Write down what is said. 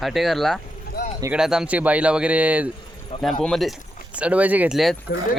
हाटेघरला. इकडे आता आमची बाईला वगैरे टेम्पोमध्ये चढवायचे घेतले आहेत.